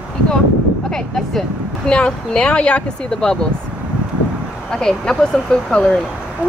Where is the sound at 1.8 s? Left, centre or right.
Centre.